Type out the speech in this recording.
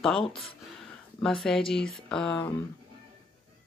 Thoughts, my Saggies.